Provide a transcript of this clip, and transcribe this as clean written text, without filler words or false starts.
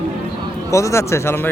কত যাচ্ছে সালাম ভাই?